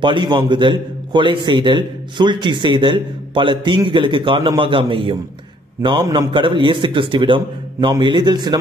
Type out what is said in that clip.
பழி வாங்குதல், கொலை செய்தல், சூழ்ச்சி செய்தல் பல தீங்குகளுக்கு காரணமாக அமையும். நாம் நம் கடவுள் இயேசு கிறிஸ்துவிடம் நாம் எளிதில் சினம்.